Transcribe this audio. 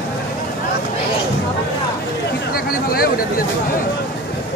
খালি ফেলায় ওটা দিয়ে দেবো।